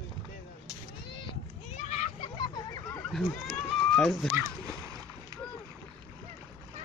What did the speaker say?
Astaga.